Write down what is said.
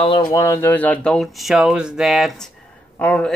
One of those adult shows that are.